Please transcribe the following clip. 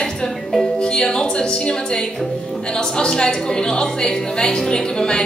Gianotten, de Cinematheek. En als afsluiter kom je dan altijd even een wijntje drinken bij mij.